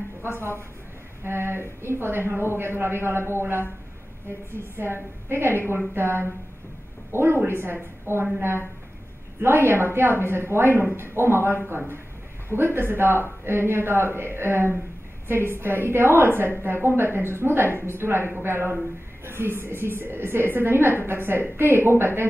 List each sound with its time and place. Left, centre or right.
1.2 s speech: right
4.5 s speech: right
9.4 s speech: right